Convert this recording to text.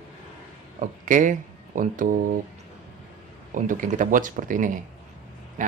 Oke, untuk yang kita buat seperti ini. Nah,